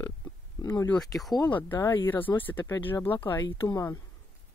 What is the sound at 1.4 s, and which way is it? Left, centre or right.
Speech, left.